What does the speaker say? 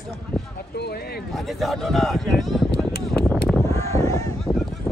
आगे से हटो ना।